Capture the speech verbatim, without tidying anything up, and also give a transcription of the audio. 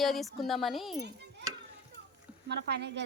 తీసుకుందామని. మన పని.